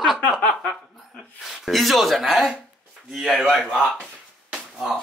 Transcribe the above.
以上じゃない？ DIY は。ああ。